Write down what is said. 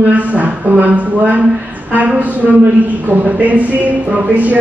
Mengasah kemampuan harus memiliki kompetensi profesional.